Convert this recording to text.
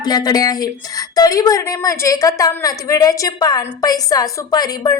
आपल्याकडे आहे. तळी भरणे म्हणजे एका तामणात विड्याचे पान, पैसा, सुपारी.